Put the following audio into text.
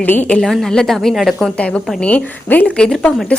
எல்லாம் நல்லதாவே நடக்கும். தயவு பண்ணி வேலுக்கு எதிர்ப்பா மட்டும்.